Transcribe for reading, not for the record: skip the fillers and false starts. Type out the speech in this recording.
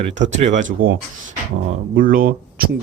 터트려 가지고 물로.